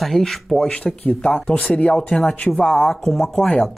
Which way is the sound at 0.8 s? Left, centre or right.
Left.